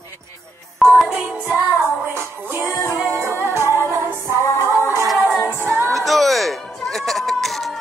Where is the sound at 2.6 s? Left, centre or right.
Left.